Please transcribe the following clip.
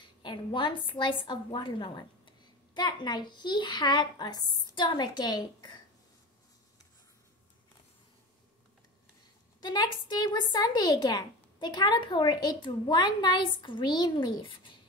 and one slice of watermelon. That night he had a stomach ache. The next day was Sunday again. The caterpillar ate through one nice green leaf.